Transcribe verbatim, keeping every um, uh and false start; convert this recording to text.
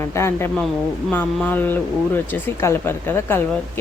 అంటే మా మా అమ్మ వాళ్ళ ఊరు వచ్చేసి కలపరు కదా, కలపరికి.